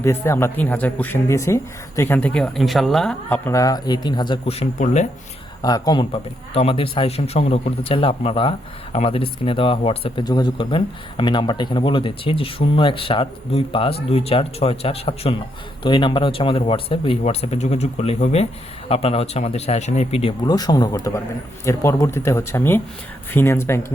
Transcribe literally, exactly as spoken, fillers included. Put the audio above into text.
বেসে আমরা তিন হাজার কোশ্চেন দিয়েছি। তো এখান থেকে ইনশাল্লাহ আপনারা এই তিন হাজার কোশ্চেন পড়লে কমন পাবেন। তো আমাদের সাজেশন সংগ্রহ করতে চাইলে আপনারা আমাদের স্ক্রিনে দেওয়া হোয়াটসঅ্যাপে যোগাযোগ করবেন। আমি নাম্বারটা এখানে বলে দিচ্ছি যে শূন্য এক সাত দুই পাঁচ দুই চার ছয় চার সাত শূন্য। তো এই নাম্বার হচ্ছে আমাদের হোয়াটসঅ্যাপ। এই হোয়াটসঅ্যাপে যোগাযোগ করলেই হবে, আপনারা হচ্ছে আমাদের সাজেশনে এই পিডিএফগুলো সংগ্রহ করতে পারবেন। এর পরবর্তীতে হচ্ছে আমি ফিন্যান্স ব্যাংকিং।